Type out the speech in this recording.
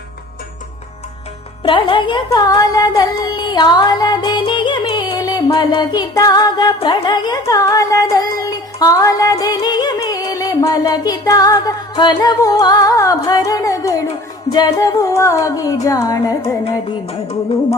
ಪ್ರಳಯ ಕಾಲದಲ್ಲಿ ಆಲದೆಲೆಯ ಮೇಲೆ ಮಲಗಿದಾಗ, ಪ್ರಳಯ ಕಾಲದಲ್ಲಿ ಆಲದೆಲೆಯ ಮೇಲೆ ಮಲಗಿದಾಗ, ಹಲವು ಆಭರಣಗಳು ಜಲವೂ ಆಗಿ ಜಾಣತನದಿ ಮರುಳು.